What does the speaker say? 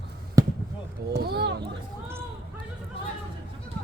오, 잘 봤는데.